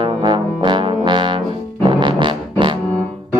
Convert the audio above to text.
(no speech)